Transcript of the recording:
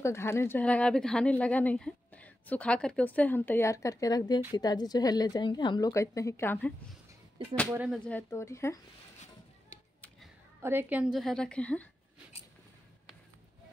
का घाने जो है लगा, अभी घाने लगा नहीं है, सुखा करके उसे हम तैयार करके रख दिए। पिताजी जो है ले जाएंगे, हम लोग का इतने ही काम है। इसमें बोरे में जो है तोरी है और एक कैन जो है रखे हैं।